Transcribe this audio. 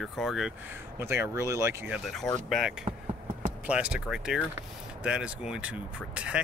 Your cargo. One thing I really like, you have that hard back plastic right there. That is going to protect.